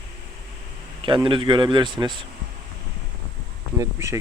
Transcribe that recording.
Kendiniz görebilirsiniz. Net bir şekilde.